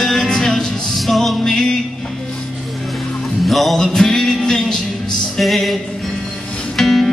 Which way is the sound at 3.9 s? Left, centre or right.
Centre.